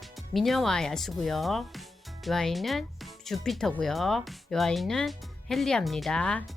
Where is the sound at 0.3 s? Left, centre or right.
Centre.